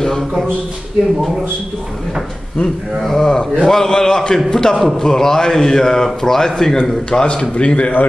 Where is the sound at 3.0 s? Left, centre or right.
Centre; by 7.9 s left.